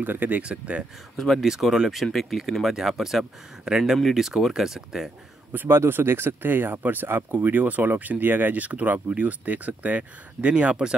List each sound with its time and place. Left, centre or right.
0.0 s speech: right
0.4 s speech: right
1.1 s speech: centre
1.4 s speech: centre
5.7 s speech: right
10.5 s speech: centre